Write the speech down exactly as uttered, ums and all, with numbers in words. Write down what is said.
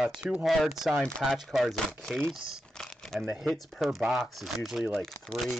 Uh, two hard signed patch cards in a case, and the hits per box is usually like three.